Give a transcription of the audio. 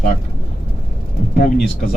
Так вповні сказати.